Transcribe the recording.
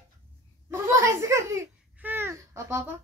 मम्मा ऐसे कर रही है। हाँ। और पापा?